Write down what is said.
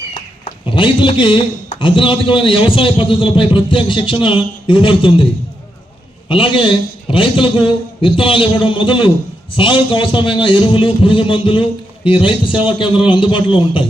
రైతులకి అధునాతకమైన వ్యవసాయ పద్ధతులపై ప్రత్యేక శిక్షణ ఇవ్వబడుతుంది. అలాగే రైతులకు విత్తనాలు ఇవ్వడం మొదలు సాగుకు అవసరమైన ఎరువులు, పురుగు మందులు ఈ రైతు సేవా కేంద్రాలు అందుబాటులో ఉంటాయి.